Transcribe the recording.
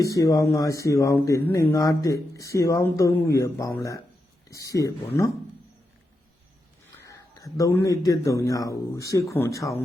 ရှေ့ပေါင်း5ရှေ့ပေါင်း1 2 5 1ရှေ့ပေါင်း3ခုရဲ့ပေါင်းလက်8ပေါ့နော်။3 2 1 3ညကို8ခွန်6။